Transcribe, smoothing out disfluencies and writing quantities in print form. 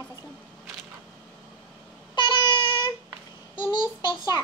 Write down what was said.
Es krim. Tada! Ini spesial.